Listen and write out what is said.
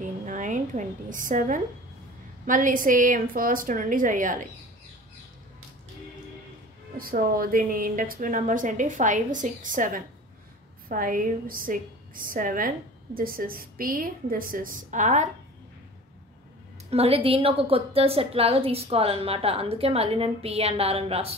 9, 27. మళ్ళీ same first నుండి చేయాలి. సో దీని ఇండెక్స్ నెంబర్స్ ఏంటి? 5, 6, 7, 5, 6, 7. This is P, this is R. మళ్ళీ దీన్ని ఒక కొత్త సెట్ లాగా తీసుకోవాలన్నమాట. అందుకే మళ్ళీ నేను P and are అని రాస్తున్నాను.